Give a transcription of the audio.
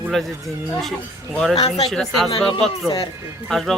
যে জিনিস, ঘরের জিনিসের আসবাবপত্র।